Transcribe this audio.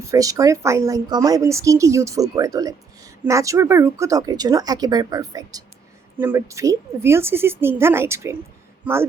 Fresh করে, fine line কমায় এবং স্কিনকে ইউথফুল করে তোলে। ম্যাচুয়ার বা রুক্ষ ত্বকের জন্য একেবারে perfect. Number 3, VLCC Snigdha night cream.